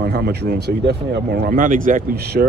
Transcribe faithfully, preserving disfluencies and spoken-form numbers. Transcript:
On how much room. So you definitely have more room. I'm not exactly sure.